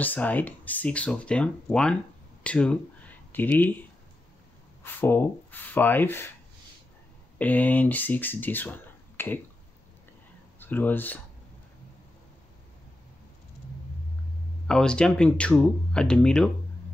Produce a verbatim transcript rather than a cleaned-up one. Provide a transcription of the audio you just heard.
Side, six of them, one, two, three, four, five, and six this one. Okay, so it was, I was jumping two at the middle.